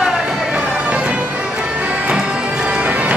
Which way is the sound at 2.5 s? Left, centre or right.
Right.